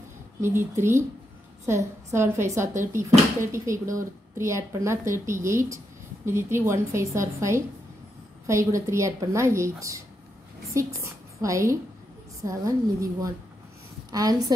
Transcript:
மீதி 3. 7 5 are 35. 35 கூட ஒரு 3 ஆட் பண்ணால் 38. மீதி 3. 1 5 are 5. 5 கூட 3 ஆட் பண்ணால் 8. 6 5 7, மீதி 1. ஆன்சர்.